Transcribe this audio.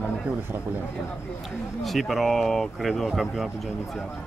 L'amichevole sarà con l'Empoli. Sì, però credo al campionato già iniziato.